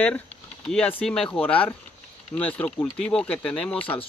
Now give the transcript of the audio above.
Y así mejorar nuestro cultivo que tenemos al